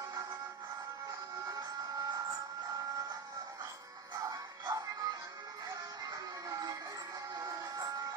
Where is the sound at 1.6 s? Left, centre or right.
Right.